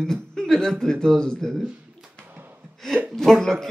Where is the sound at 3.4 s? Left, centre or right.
Centre.